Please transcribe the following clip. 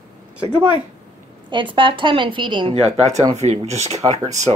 Say goodbye. It's bath time and feeding. Yeah, bath time and feeding. We just got her, so.